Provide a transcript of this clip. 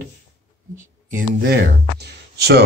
In there. So.